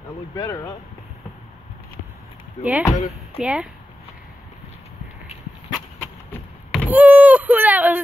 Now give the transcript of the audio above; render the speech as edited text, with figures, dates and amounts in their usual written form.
That look better, huh? Yeah. Better? Yeah. Ooh, that was